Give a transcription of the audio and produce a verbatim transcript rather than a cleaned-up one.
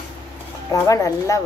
ரவை நல்லா